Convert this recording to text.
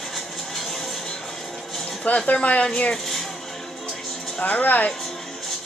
Put a thermite on here. Alright.